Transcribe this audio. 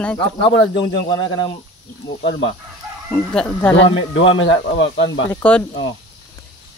Nga ba jong-jong kana kanang kan ba? Dalan. Duha mi sa kan ba? Likod. Oh.